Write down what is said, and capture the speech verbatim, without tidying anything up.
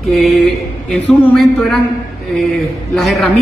Que en su momento eran eh, las herramientas.